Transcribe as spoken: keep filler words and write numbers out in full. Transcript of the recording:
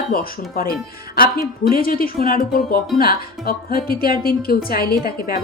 বর্ষণ করেন। আপনি ভুলে যদি সোনার উপর গহনা অক্ষয় তৃতীয়ার দিন কেউ চাইলে তাকে ব্যবহার।